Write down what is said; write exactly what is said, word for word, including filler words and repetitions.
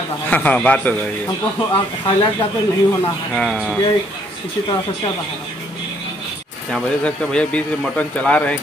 हाँ बात तो सही है, हमको हाईलाइट ज़्यादा नहीं होना है। हाँ। ये इसी तरह से चल रहा है। यहाँ देख सकते हैं भैया बीच में मटन चला रहे हैं।